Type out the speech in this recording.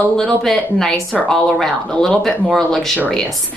A little bit nicer all around, a little bit more luxurious.